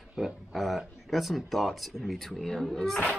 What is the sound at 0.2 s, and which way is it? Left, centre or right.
Speech, centre.